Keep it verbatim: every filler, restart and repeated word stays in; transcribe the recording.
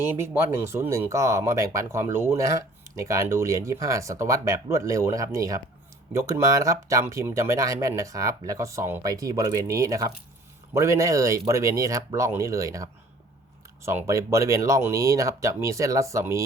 นี้ Big Boss หนึ่งศูนย์หนึ่ง ก็มาแบ่งปันความรู้นะฮะในการดูเหรียญยี่สิบห้า ศตวรรษแบบรวดเร็วนะครับนี่ครับยกขึ้นมานะครับจำพิมพ์จำไม่ได้ให้แม่นนะครับ แล้วก็ส่องไปที่บริเวณนี้นะครับ บริเวณไหนเอ่ยบริเวณนี้ครับร่องนี้เลยนะครับ ส่องไปบริเวณร่องนี้นะครับ จะมีเส้นรัศมี